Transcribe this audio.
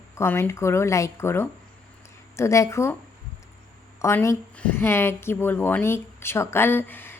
Comment করো, like করো। তো দেখো অনেক, হ্যাঁ কি বলবো, অনেক সকাল।